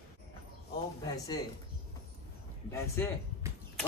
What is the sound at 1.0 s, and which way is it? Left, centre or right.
Speech, centre.